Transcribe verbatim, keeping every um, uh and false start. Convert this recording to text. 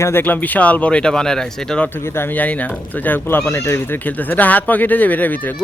এখানে দেখলাম বিশাল বড় এটা বানায় রাখছে, এটার অর্থ কি তা আমি জানি না। তো যাই হোক, পোলাপান এটার ভিতরে খেলতেছে, এটা হাত পা কেটে যাবে এটার ভিতরে।